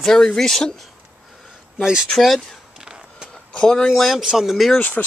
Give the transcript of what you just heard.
Very recent. Nice tread. Cornering lamps on the mirrors for